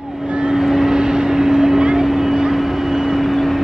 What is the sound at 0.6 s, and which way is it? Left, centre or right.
Vehicle, centre.